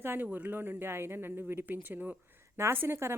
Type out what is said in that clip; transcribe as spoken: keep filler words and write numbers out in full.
కాని ఉరిలో నుండి ఆయన నన్ను విడిపించును. నాశనకర.